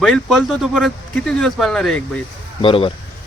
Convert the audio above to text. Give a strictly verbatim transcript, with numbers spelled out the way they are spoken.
बैल पळतो तो परत किती दिवस पळणार आहे एक बैल? बरोबर.